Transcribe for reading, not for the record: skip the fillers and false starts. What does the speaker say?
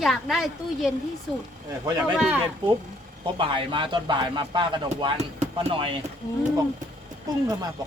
อยากได้ตู้เย็นที่สุด เออพออยากได้ตู้เย็นปุ๊บพอบ่ายมาตอนบ่ายมาป้ากระดกวันป้าหน่อยบอก ปุ้งเข้ามาบอก